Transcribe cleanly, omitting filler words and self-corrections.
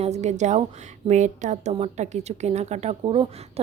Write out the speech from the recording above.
আজকে যাও, মেয়েরটা তোমারটা কিছু কেনাকাটা করো। তা।